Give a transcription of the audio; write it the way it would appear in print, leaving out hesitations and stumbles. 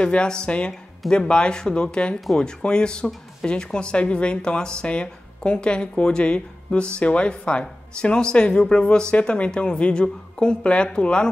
Vê a senha debaixo do QR Code. Com isso, a gente consegue ver então a senha com o QR Code aí do seu Wi-Fi. Se não serviu para você, também tem um vídeo completo lá no